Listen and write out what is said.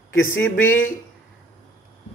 किसी भी।